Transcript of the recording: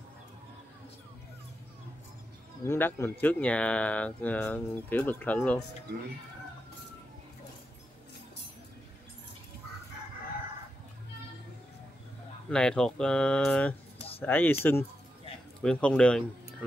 Miếng đất mình trước nhà kiểu biệt thự luôn. Này thuộc xã Duy Xuân, huyện Phong Điền.